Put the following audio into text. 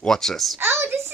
Watch this. Oh, this